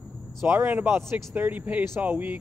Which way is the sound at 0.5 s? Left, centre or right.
Right.